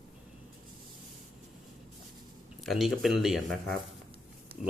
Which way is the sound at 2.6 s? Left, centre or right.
Centre.